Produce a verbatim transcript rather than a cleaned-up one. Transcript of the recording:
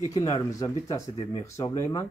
Ekinlarimizdan bittasi deb men hisoblayman.